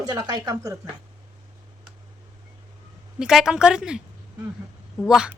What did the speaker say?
ज्याला काही काम करत नाही. मी काय काम करत नाही? हम्म. वा.